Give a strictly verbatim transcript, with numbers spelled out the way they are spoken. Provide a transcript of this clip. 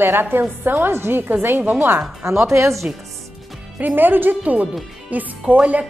Galera, atenção às dicas, hein? Vamos lá, anota aí as dicas. Primeiro de tudo, escolha